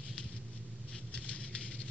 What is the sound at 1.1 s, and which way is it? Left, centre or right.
Patter, left.